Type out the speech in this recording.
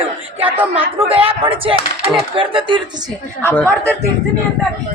કે આ તો માતૃગયા પણ છે અને પર્ધ તીર્થ છે. આ પર્ધ તીર્થની અંદર.